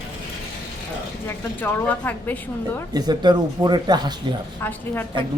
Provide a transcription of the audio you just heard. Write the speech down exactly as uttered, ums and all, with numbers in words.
যে একটা জড়োয়া থাকবে সুন্দর। এই সেটটার উপরে একটা হাসলি হার। হাসলি হার থাকবে।